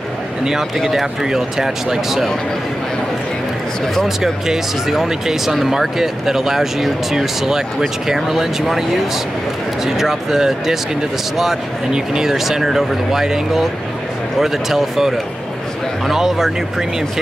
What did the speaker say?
And the optic adapter you'll attach like so. The Phone Skope case is the only case on the market that allows you to select which camera lens you want to use. So you drop the disc into the slot and you can either center it over the wide angle or the telephoto. On all of our new premium